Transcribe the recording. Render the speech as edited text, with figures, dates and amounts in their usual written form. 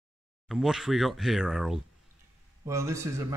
And what have we got here, Errol? Well, this is a